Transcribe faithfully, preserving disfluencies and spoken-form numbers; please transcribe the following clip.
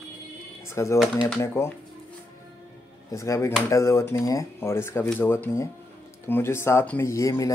इसका ज़रूरत नहीं है अपने को, इसका भी घंटा ज़रूरत नहीं है और इसका भी ज़रूरत नहीं है। तो मुझे साथ में ये मिला।